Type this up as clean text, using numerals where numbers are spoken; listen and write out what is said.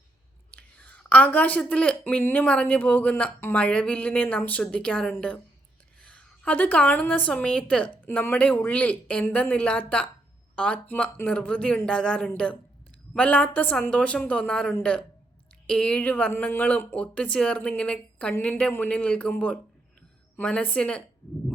ആകാശത്തിൽ മിന്നിമറഞ്ഞു പോകുന്ന മഴവില്ലിനെ നാം ശ്രദ്ധിക്കാറുണ്ട്. അത് കാണുന്ന സമയത്ത് നമ്മുടെ ഉള്ളിൽ എന്തെന്നില്ലാത്ത ആത്മനിർവൃതി ഉണ്ടാകാറുണ്ട്. വല്ലാത്ത സന്തോഷം തോന്നാറുണ്ട്. ഏഴ് വർണ്ണങ്ങളും ഒത്തുചേർന്നിങ്ങനെ കണ്ണിന്റെ മുന്നിൽ നിൽക്കുമ്പോൾ മനസ്സിന്.